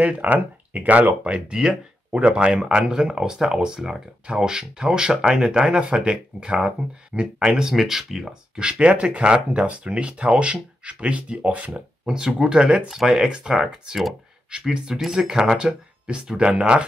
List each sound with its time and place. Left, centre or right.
0.0 s speech: right
12.1 s speech: centre